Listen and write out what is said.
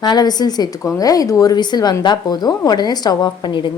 மேலே விசில் சேர்த்துக்கோங்க. இது ஒரு விசில் வந்தால் போதும். உடனே ஸ்டவ் ஆஃப் பண்ணிவிடுங்க.